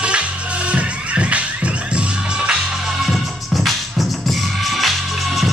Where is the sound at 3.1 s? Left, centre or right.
Centre.